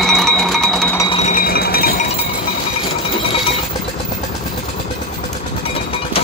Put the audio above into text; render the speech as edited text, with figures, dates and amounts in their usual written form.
(no speech)